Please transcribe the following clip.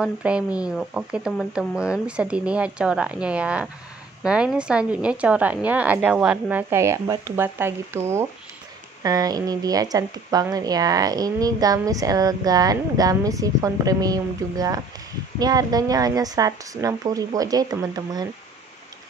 Premium. Oke teman-teman, bisa dilihat coraknya ya. Nah, ini selanjutnya coraknya ada warna kayak batu bata gitu. Nah, ini dia cantik banget ya. Ini gamis elegan, gamis chiffon premium juga. Ini harganya hanya 160.000 aja ya teman-teman.